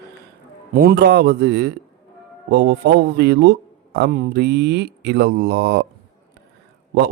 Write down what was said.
மூன்றாவது வஉஃபவ்விலு அம்ரி இலல்லாஹ்.